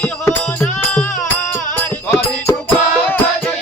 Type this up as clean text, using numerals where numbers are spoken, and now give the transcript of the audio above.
होणार? स्वामी कृपा.